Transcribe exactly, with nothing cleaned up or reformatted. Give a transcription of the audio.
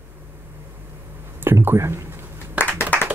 Dziękuję.